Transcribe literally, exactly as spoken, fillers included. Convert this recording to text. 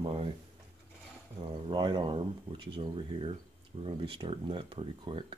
My uh, right arm, which is over here. We're gonna be starting that pretty quick.